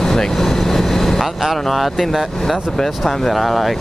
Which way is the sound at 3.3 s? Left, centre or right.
Centre.